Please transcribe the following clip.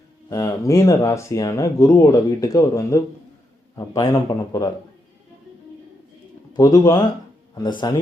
மீன ராசியான குருவோட வீட்டுக்கு அவர் வந்து பயணம் பண்ண போகிறார். பொதுவாக அந்த சனி